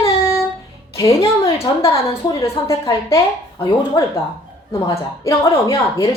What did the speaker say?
개념을 전달하는 소리를 선택할 때, 아, 요거 좀 어렵다. 넘어가자. 이런 거 어려우면 얘를.